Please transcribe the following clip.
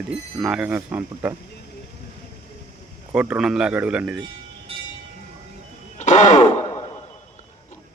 ఇది నాగేంద్ర స్వామి పుట్ట. 1,02,50,000 అడుగులండి ఇది.